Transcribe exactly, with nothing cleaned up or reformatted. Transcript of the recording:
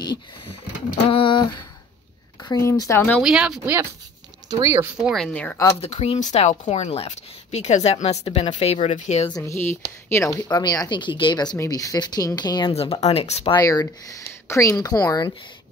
Uh, cream style. No, we have, we have three or four in there of the cream style corn left, because that must have been a favorite of his. And he, you know, I mean, I think he gave us maybe fifteen cans of unexpired cream corn.